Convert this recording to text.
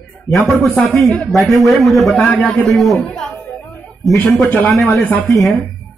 यहाँ पर कुछ साथी बैठे हुए हैं, मुझे बताया गया कि भाई वो मिशन को चलाने वाले साथी हैं।